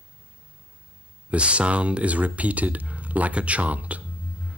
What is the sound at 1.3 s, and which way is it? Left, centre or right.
Speech, right.